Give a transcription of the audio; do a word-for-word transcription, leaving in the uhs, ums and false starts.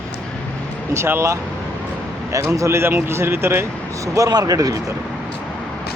ইনশাল্লাহ। এখন চলে যাবো কিসের ভিতরে? সুপার মার্কেটের ভিতরে।